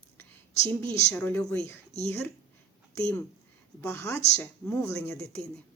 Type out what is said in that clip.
Чим більше рольових ігор, тим багатше мовлення дитини.